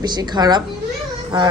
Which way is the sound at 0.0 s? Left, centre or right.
Centre.